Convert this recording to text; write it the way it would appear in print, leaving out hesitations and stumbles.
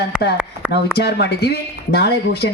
ಅಂತ ನಾವು ವಿಚಾರ ಮಾಡಿದ್ದೀವಿ. ನಾಳೆ ಘೋಷಣೆ.